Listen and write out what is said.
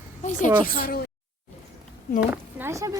Ось які хороші. Ну. Наша.